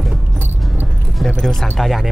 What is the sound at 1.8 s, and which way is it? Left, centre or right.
Speech, centre.